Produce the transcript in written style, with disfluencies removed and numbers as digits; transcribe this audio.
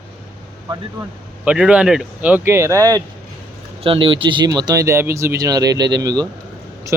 4200. 4200. Okay, right. చూడండి, వచ్చేసి మొత్తం అయితే యాపిల్స్ చూపించిన రేట్లు అయితే మీకు.